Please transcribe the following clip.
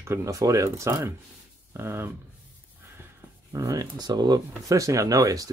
Couldn't afford it at the time. Alright, let's have a look. The first thing I noticed